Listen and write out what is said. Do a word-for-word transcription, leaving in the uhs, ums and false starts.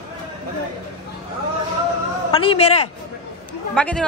पनीर मेरा है, बाकी देखो।